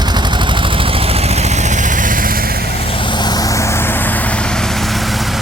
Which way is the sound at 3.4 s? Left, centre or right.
Left.